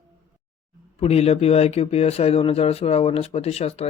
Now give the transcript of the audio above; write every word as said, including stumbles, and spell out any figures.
पुढील P Y Q P S I दोन हजार सोळा वनस्पतीशास्त्र.